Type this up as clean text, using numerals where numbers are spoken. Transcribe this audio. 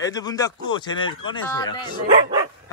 애들 문 닫고 쟤네 꺼내세요. 아, 네네.